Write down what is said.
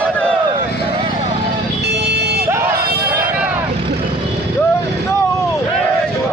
Jai Jijau.